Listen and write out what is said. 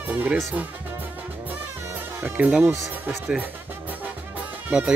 Congreso. Aquí andamos, batallando.